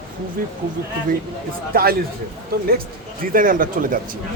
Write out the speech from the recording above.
খুবই খুবই খুবই স্টাইলিশ ড্রেস। তো নেক্সট ডিজাইনে আমরা চলে যাচ্ছি।